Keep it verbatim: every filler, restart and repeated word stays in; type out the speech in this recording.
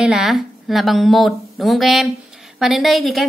Là là bằng một, đúng không các em? Và đến đây thì các em.